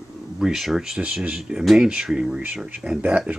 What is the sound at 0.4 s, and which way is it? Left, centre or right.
Speech, centre.